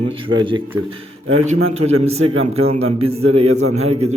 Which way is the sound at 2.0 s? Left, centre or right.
Right.